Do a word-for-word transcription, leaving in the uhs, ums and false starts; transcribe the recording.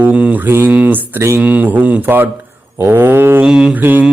হ্রিং স্ত্রিং হুং ফট, ওং হ্রিং।